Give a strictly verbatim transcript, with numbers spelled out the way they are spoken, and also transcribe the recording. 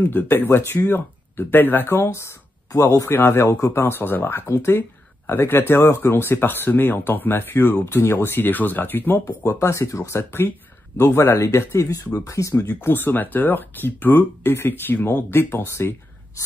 De belles voitures, de belles vacances, pouvoir offrir un verre aux copains sans avoir à compter, avec la terreur que l'on sait parsemer en tant que mafieux, obtenir aussi des choses gratuitement, pourquoi pas, c'est toujours ça de prix. Donc voilà, la liberté est vue sous le prisme du consommateur qui peut effectivement dépenser.